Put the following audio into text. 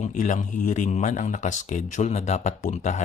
Kung ilang hearing man ang nakaschedule na dapat puntahan.